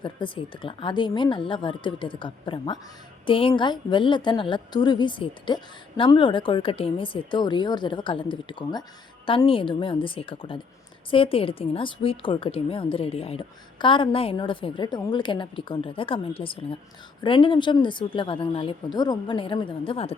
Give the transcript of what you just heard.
பருப்பு சேர்த்துக்கலாம். அதையுமே நல்லா வறுத்து விட்டதுக்கு அப்புறமா தேங்காய் வெல்லத்தை நல்லா துருவி சேர்த்துட்டு நம்மளோட கொழுக்கட்டையுமே சேர்த்து ஒரே ஒரு தடவை கலந்து விட்டுக்கோங்க. தண்ணி எதுவுமே வந்து சேர்க்கக்கூடாது. சேர்த்து எடுத்திங்கன்னா ஸ்வீட் கொழுக்கட்டையுமே வந்து ரெடி ஆகிடும். காரம் தான் என்னோடய ஃபேவரெட். உங்களுக்கு என்ன பிடிக்குன்றதை கமெண்ட்டில் சொல்லுங்கள். 2 நிமிஷம் இந்த சூட்டில் வதங்கினாலே போதும். ரொம்ப நேரம் இதை வந்து வதக்க.